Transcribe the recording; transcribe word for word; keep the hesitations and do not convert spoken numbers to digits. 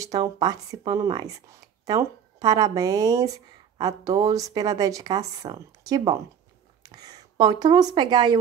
Estão participando mais. Então, parabéns a todos pela dedicação. Que bom. Bom, então vamos pegar aí.